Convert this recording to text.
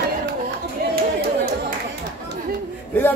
Lidan.